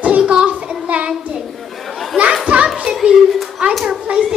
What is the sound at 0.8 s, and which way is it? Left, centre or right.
Child singing, right.